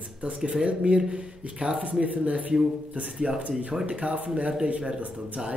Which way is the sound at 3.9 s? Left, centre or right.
Right.